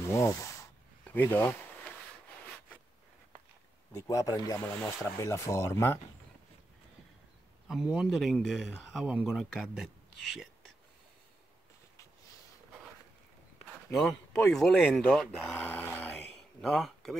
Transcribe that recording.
Nuovo, capito? Di qua prendiamo la nostra bella forma. I'm wondering how I'm gonna cut that shit. No? Poi volendo, dai, no? Capito?